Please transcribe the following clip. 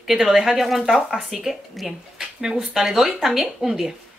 Que te lo deja aquí aguantado, así que bien. Me gusta, le doy también un 10.